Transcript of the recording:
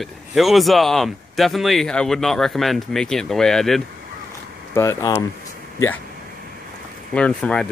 It was definitely, I would not recommend making it the way I did, but yeah, learn from my